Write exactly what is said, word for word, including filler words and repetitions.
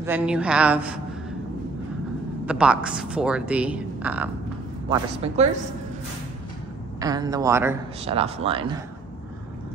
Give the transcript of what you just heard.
Then you have the box for the um, water sprinklers and the water shutoff line.